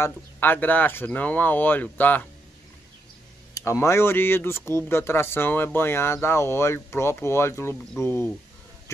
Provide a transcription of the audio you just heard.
A graxa, não a óleo, tá? A maioria dos cubos da tração é banhada a óleo, próprio óleo do.